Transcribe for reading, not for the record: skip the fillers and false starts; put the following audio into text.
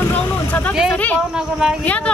पाउनुहुन्छ त त्यसरी? पाउनको लागि। यहाँ त।